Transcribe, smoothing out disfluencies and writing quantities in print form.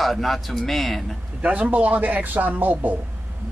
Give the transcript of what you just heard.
Not to man. It doesn't belong to ExxonMobil.